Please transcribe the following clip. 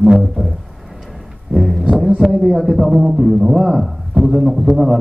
やっぱり、戦災で焼けたものというのは当然のことながら。